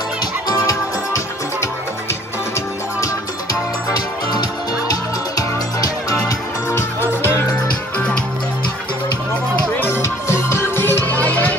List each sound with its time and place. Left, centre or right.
0.2 s music: left
4.3 s music: left
6.7 s music: left
9.7 s music: left